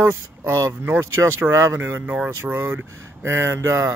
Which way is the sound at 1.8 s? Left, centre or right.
Right.